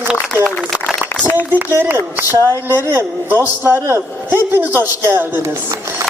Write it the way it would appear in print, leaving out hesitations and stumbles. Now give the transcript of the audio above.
Hoş geldiniz. Sevdiklerim, şairlerim, dostlarım, hepiniz hoş geldiniz.